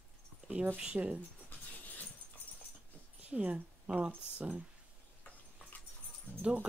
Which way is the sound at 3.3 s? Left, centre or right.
Right.